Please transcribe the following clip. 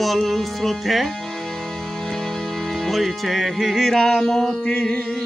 স্রোতে বইছে হীরামতি।